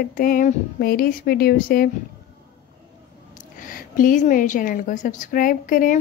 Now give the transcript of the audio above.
सकते हैं मेरी इस वीडियो से। प्लीज़ मेरे चैनल को सब्सक्राइब करें।